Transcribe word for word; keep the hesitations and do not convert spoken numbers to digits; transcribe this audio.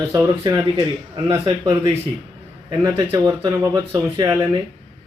संरक्षण अधिकारी अण्णासाहेब परदेशी यांना त्याच्या वर्तनाबाबत संशय आल्याने.